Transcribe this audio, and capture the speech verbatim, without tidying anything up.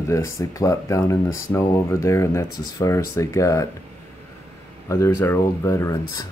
This, they plopped down in the snow over there, and that's as far as they got. Others are old veterans.